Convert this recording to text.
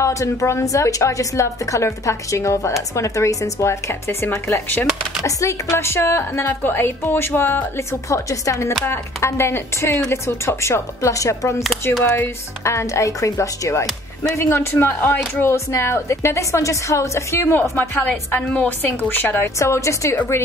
Garden Bronzer, which I just love the colour of the packaging of. That's one of the reasons why I've kept this in my collection. A sleek blusher, and then I've got a Bourjois little pot just down in the back, and then two little Topshop blusher bronzer duos and a cream blush duo. Moving on to my eye drawers now. Now this one just holds a few more of my palettes and more single shadow. So I'll just do a really